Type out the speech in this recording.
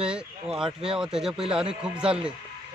आठवे वो तेजे पयलीं आनी खूब जाल्ली.